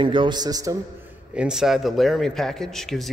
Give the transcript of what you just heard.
Go system inside the Laramie package gives